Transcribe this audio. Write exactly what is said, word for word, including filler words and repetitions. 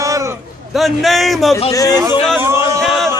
The name of Jesus.